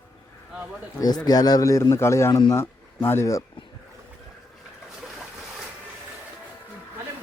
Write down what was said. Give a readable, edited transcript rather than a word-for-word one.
S ഗാലറിയിലിരുന്ന് കളി കാണുന്ന 4 പേർ.